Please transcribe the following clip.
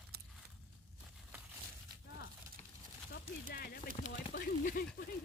ก็พี่ได้แล้วไปโชว์ไอ้เปิ้ลไงเปิ้ล